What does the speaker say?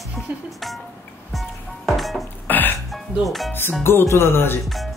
どう？すっごい大人の味。